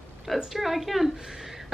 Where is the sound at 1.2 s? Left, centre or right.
Centre.